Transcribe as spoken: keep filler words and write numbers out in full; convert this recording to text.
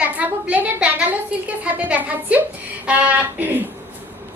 দেখাবো ব্লেন্ডেড ব্যাঙ্গালোর সিল্কের সাথে দেখাচ্ছি। আহ,